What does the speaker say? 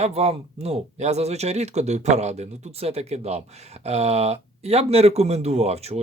б вам, ну, я зазвичай рідко даю поради, ну тут все-таки дам. Я б не рекомендував чогось.